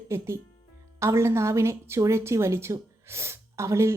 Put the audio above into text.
എത്തി. അവളുടെ നാവിനെ ചുഴറ്റി വലിച്ചു. അവളിൽ.